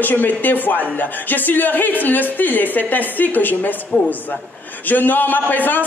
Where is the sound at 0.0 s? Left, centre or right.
Left.